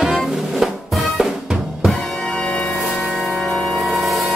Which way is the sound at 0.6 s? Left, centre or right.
Centre.